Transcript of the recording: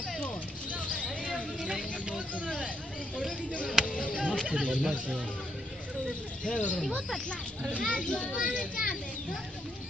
मस्त।